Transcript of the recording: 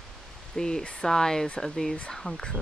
The size of these hunks